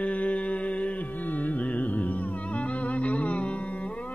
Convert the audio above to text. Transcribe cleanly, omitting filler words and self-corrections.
(no speech)